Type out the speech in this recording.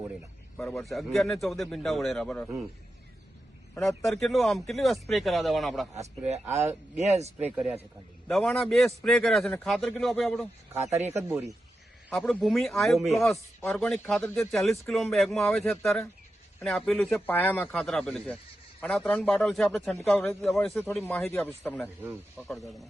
ઓરેલા. બરોબર છે, 11 ને 14 ભીંડા ઓળેરા, બરોબર. અને અત્યારે કેટલું, આમ કેટલી વાર સ્પ્રે કર્યા દવાના આપડા? આ સ્પ્રે, આ બે સ્પ્રે કર્યા છે ખાલી. દવાના બે સ્પ્રે કર્યા છે અને ખાતર કેટલું આપ્યું આપણું? ખાતર એક જ બોરી. આપણું ભૂમિ આયુ ભૂમિ. પ્લસ ઓર્ગેનિક ખાતર જે 40 કિલો બેગમાં આવે છે અત્યારે, અને આપેલું છે પાયામાં ખાતર આપેલું છે. અને આ ત્રણ બાટલ છે, આપણે છંટકાવ કરી. દવા વિશે થોડી માહિતી આપીશ તમને. પકડજો તમે.